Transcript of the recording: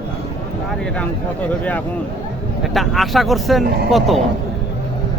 আর এটা কত হবে এখন? একটা আশা করছেন কত?